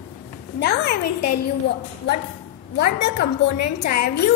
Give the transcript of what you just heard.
Now I will tell you what the components I have used.